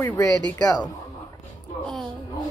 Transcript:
We ready? Go.